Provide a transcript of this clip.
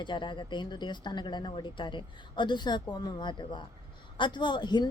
ಅತ್ಯಾಚಾರ ಆಗುತ್ತೆ, ಹಿಂದೂ ದೇವಸ್ಥಾನಗಳನ್ನು ಹೊಡಿತಾರೆ, ಅದು ಸಹ ಕೋಮುವಾದವ? ಅಥವಾ ಹಿಂದೂ